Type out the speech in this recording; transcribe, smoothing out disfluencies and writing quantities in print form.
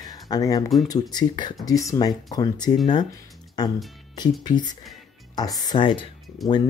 And I am going to take this my container and keep it aside. When